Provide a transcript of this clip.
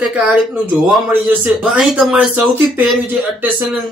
આ રીતનું જોવા મળી જશે. તો અહીં તમારે સૌથી પહેલું જે અટેશન.